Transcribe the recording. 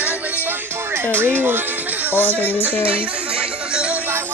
Ja, vi er jo over den.